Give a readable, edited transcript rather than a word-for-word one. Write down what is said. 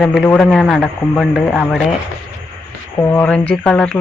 വരമ്പിലൂടെ ഇങ്ങനെ നടക്കുമ്പോണ്ട് അവിടെ ഓറഞ്ച് കളറിൽ.